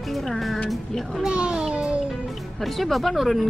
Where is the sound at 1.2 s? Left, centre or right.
Right.